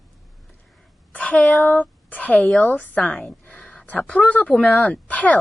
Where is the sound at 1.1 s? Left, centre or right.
Left.